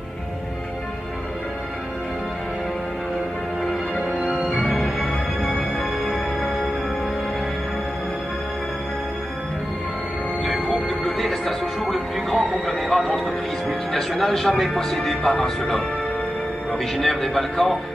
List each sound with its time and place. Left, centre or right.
5.0 s music: left
10.7 s music: centre
17.0 s a man's voice: centre